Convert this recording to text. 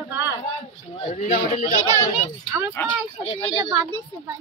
এটা আমি আমার পায়ের সাথে এটা বাদ দিচ্ছে।